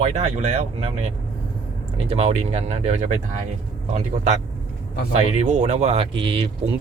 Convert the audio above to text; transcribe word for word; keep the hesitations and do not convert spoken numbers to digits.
อยได้อยู่แล้วนะครับนี่ อันนี้จะมาเอาดินกันนะ เดี๋ยวจะไปถ่ายตอนที่เขาตัก ใส่รีโวนะว่ากี่ปุ๋ง